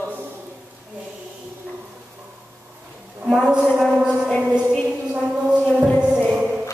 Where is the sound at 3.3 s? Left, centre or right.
Centre.